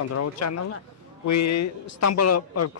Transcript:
On the Road channel. We stumbled.